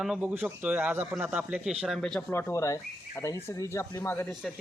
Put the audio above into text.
मित्रांनो, बघू शकतोय आज आपण आता आपल्या केशर आंब्याच्या प्लॉटवर आहे. आता ही सगळी जी आपली मागं दिसते.